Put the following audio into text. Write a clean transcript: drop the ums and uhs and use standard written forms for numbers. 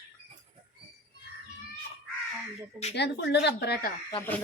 പിന്നെ അത് full റബ്ബറാട്ടോ, rubber.